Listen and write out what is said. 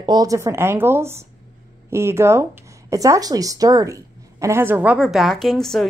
All different angles. Here you go. It's actually sturdy and it has a rubber backing, so